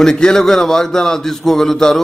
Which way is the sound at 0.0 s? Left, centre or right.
Centre.